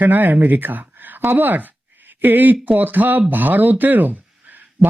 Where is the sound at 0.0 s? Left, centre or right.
Right.